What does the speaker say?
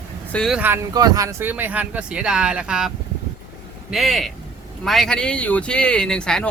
ซื้อทันก็ทันซื้อไม่ทันก็เสียดายแหละครับ นี่ไมล์คันนี้อยู่ที่